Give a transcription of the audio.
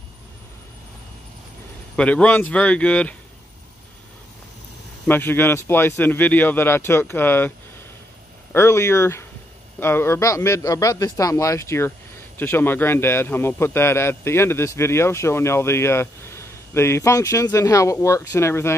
But it runs very good. I'm actually going to splice in a video that I took earlier, or about this time last year, to show my granddad. I'm going to put that at the end of this video, showing y'all the functions and how it works and everything.